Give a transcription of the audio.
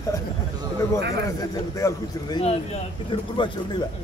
Inagu waad garanaysaa intaynu dagaal ku jirnay, intaynu qurbaa joognayba.